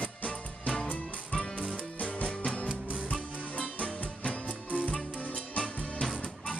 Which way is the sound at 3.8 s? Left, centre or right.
Left.